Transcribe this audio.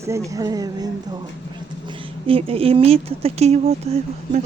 50 гривень, добре. І мід такий от, ми.